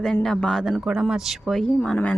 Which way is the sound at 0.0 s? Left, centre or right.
Centre.